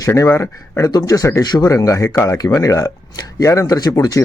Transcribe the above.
शनिवार आणि तुमच्यासाठी शुभ रंग आहे काळा किंवा निळा. यानंतरची पुढची.